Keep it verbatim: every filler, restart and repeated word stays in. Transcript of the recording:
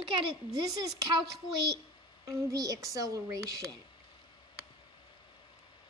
Look at it. This is calculating the acceleration.